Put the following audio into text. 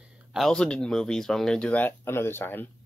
I also did movies, but I'm going to do that another time.